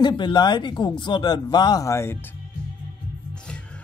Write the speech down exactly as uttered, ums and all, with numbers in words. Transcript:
Beleidigung, sondern Wahrheit.